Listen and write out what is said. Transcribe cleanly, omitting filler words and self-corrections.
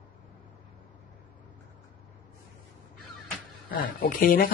โอเคนะ